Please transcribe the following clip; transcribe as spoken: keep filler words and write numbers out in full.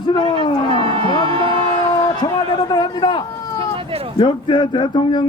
들어갑니다. 청와대로 들어갑니다. 역대 대통령.